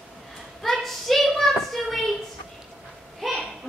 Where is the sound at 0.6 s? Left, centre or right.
Centre.